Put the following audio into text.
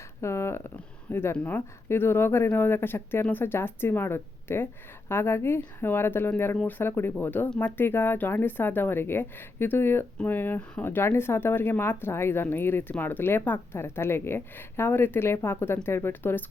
ಇದನ್ನು. ಇದು ರೋಗ ನಿರೋಧಕ ಶಕ್ತಿಯನ್ನು ಸಹ ಜಾಸ್ತಿ ಮಾಡುತ್ತೆ. ಹಾಗಾಗಿ ವಾರದಲ್ಲಿ ಒಂದು 2-3 ಸಲ ಕುಡಿಬೋದು. ಮತ್ತೀಗ ಜಾಂಡೀಸ್ ಆದವರಿಗೆ, ಇದು ಜಾಂಡೀಸ್ ಆದವರಿಗೆ ಮಾತ್ರ ಇದನ್ನು ಈ ರೀತಿ ಮಾಡೋದು. ಲೇಪ ಹಾಕ್ತಾರೆ ತಲೆಗೆ. ಯಾವ ರೀತಿ ಲೇಪ ಹಾಕೋದು ಅಂತ ಹೇಳ್ಬಿಟ್ಟು.